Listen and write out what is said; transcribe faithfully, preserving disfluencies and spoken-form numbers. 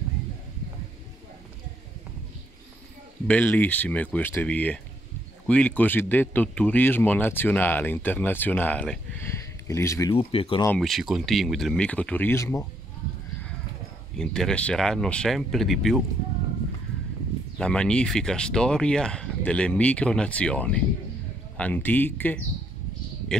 Bellissime queste vie. Qui il cosiddetto turismo nazionale, internazionale e gli sviluppi economici continui del microturismo interesseranno sempre di più la magnifica storia delle micronazioni, antiche e